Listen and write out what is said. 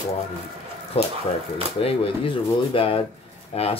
Quaddy clutch cartridge. But anyway, these are really bad ass.